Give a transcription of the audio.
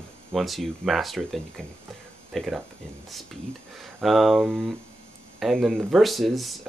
Once you master it, then you can pick it up in speed. And then the verses.